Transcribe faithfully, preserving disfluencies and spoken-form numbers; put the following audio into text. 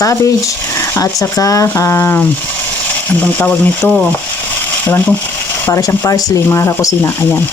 Cabbage at saka um, ano bang tawag nito? Ewan ko, para siyang parsley, mga kakusina. Ayan.